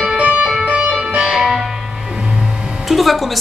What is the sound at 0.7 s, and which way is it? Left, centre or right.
Music, right.